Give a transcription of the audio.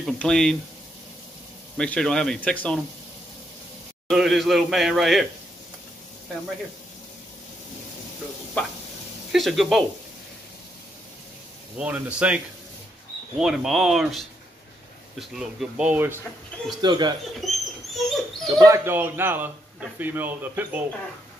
Keep them clean. Make sure you don't have any ticks on them. Look at this little man right here. Hey, I'm right here. He's a good boy. One in the sink, one in my arms. Just a little good boys. We still got the black dog, Nala, the female, the pit bull.